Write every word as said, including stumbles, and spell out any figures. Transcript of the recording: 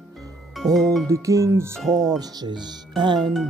All the king's horses and